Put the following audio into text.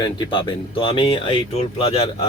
Guarantee পাবেন। তো আমি এই টোল প্লাজার